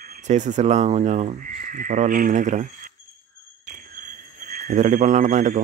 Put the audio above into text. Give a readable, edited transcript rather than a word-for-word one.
Chases எல்லாம் கொஞ்சம் பரவாயில்லன்னு நினைக்கிறேன். இது ரெடி பண்ணலான்னு தான் இருக்கும்.